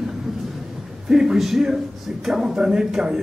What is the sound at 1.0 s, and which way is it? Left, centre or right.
Speech, centre.